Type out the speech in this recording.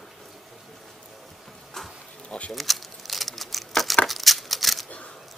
8.